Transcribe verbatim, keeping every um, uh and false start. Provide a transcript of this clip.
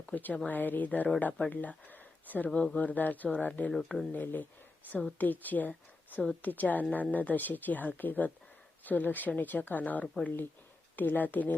बायकोच्या माहेरी दरोडा पडला. सर्व घरदार चोरांनी लुटून नेले. सवतीच्या सवतीच्या अन्नान्नदशेची हकीकत सुलक्षणेच्या कानावर पडली. तिला तिने.